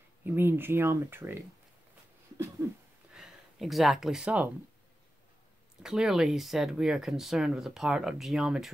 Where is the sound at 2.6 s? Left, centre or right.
Right.